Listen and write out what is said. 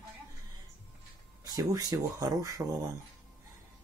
Всего-всего хорошего вам.